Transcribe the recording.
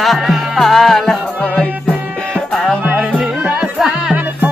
আল হইছে আমার লীলা।